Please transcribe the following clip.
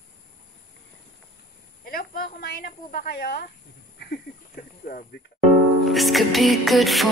Hello po, kumain na po ba kayo? Sabi ka. This could be good for.